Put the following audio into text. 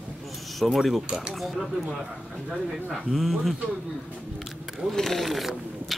소머리국밥.